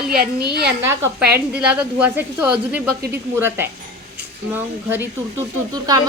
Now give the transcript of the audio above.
यांनी यांना पॅन्ट दिला तर धुवासाठी, तो अजूनही बकेटीत मुरत आहे. मग घरी तुरतुर तुरतुर काम.